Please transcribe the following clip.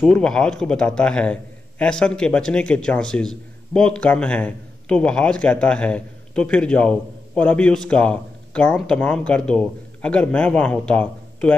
मंसूर वहाज को बताता है एहसन के बचने के चांसेस बहुत कम हैं। तो वहाज कहता है तो फिर जाओ और अभी उसका काम तमाम कर दो, अगर मैं वहाँ होता तो।